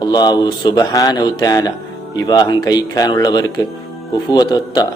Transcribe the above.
അല്ലാഹു സുബ്ഹാനഹു തആല വിവാഹം കഴിക്കാനുള്ളവർക്ക് കുഫുവത്തൊത്ത